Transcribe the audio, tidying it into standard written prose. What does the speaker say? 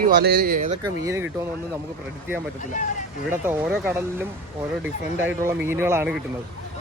ഈ വലയിൽ ഏതൊക്കെ മീൻ കിട്ടുമെന്നൊന്നും നമുക്ക് പ്രെഡിക്റ്റ് ചെയ്യാൻ പറ്റത്തില്ല. ഇവിടുത്തെ ഓരോ കടലിലും ഓരോ ഡിഫറെന്റ് ആയിട്ടുള്ള മീനുകളാണ് കിട്ടുന്നത്.